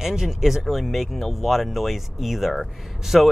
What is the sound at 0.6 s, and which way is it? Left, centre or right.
Speech, centre.